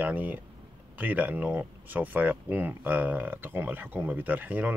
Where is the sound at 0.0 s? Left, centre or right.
Right.